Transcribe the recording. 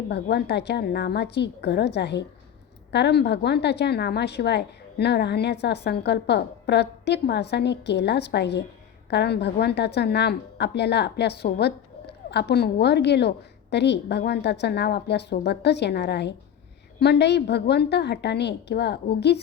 भगवंताच्या नामाची गरज आहे. कारण भगवंताच्या नामाशिवाय न राहण्याचा संकल्प प्रत्येक माणसाने केलाच पाहिजे. कारण भगवंताचं नाम आपल्याला आपल्यासोबत, आपण वर गेलो तरी भगवंताचं नाव आपल्यासोबतच येणार आहे. मंडळी, भगवंत हटाने किंवा उगीच.